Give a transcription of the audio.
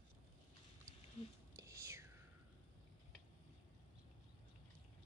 よいしょ。